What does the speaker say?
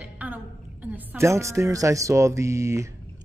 In the summer. Downstairs, I saw the